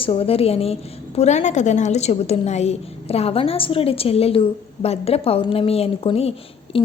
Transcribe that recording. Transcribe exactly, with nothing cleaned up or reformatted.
సోదరి అని పురాణ కథనాలు చెబుతున్నాయి. రావణాసురుడి చెల్లెలు భద్ర పౌర్ణమి అనుకుని.